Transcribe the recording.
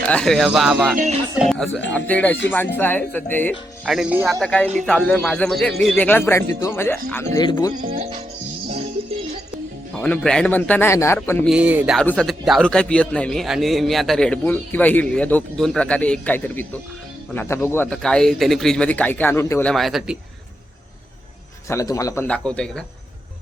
अरे बाबा, असं आमच्या इकडे अशी माणसं आहे सध्या हे. आणि मी आता काय, मी चाललोय माझं, म्हणजे मी वेगळाच ब्रँड पितो, म्हणजे रेड बुल. हो ना, ब्रँड म्हणता नाही येणार, पण मी दारू सध्या दारू काय पियत नाही मी. आणि मी आता रेडबुल किंवा हिल या दोन प्रकारे एक काहीतरी पितो. पण आता बघू आता काय त्यांनी फ्रीजमध्ये काय काय आणून ठेवलं माझ्यासाठी. चला, तुम्हाला पण दाखवतो एकदा.